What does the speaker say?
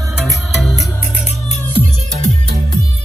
(no speech)